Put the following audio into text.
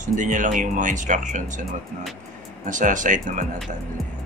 Sundin nyo lang yung mga instructions and whatnot. Nasa site naman ata nila yan.